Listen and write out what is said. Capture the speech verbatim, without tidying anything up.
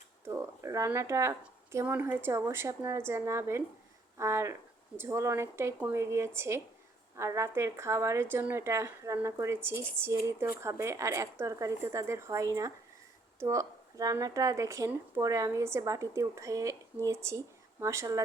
তো রান্নাটা কেমন হয়েছে অবশ্যই আপনারা জানাবেন। আর ঝোল অনেকটাই কমে গিয়েছে। আর রাতের খাবারের জন্য এটা রান্না করেছি, সিয়ারিতেও খাবে, আর এক তরকারিতে তাদের হয় না। তো রান্নাটা দেখেন, পরে আমি এসে বাটিতে উঠিয়ে নিয়েছি। মাশাআল্লাহ।